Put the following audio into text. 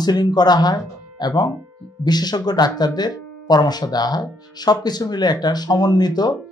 Counselling করা হয় এবং বিশেষজ্ঞ ডাক্তারদের পরামর্শ দেওয়া হয়। সব কিছু মিলে একটা সমন্বিত।